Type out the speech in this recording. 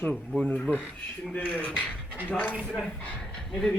Boynuzlu. Şimdi biz hangisine ne dedik?